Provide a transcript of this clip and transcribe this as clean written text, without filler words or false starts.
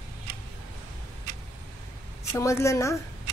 समजलं ना?